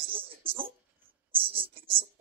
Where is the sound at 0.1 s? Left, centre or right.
Right.